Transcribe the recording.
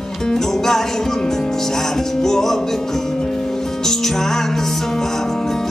Nobody remembers how this war begun. Just trying to survive.